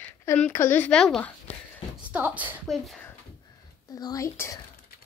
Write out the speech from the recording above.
Colours of Elva. Start with the light.